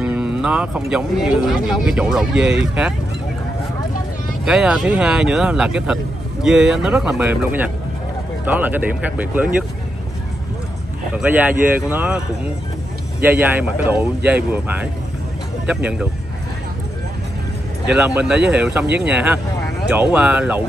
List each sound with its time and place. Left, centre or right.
0.0 s speech: centre
4.5 s speech: centre
11.1 s speech: centre
13.2 s speech: centre
17.8 s speech: centre